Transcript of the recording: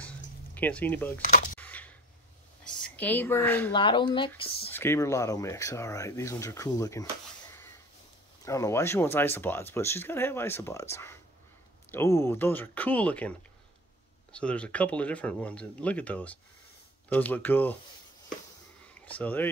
Can't see any bugs. Scaber Lotto Mix. Scaber Lotto Mix. All right, these ones are cool looking. I don't know why she wants isopods, but she's got to have isopods. Oh, those are cool looking. So there's a couple of different ones. Look at those. Those look cool. So there